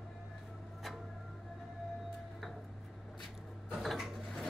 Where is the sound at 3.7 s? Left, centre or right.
Centre.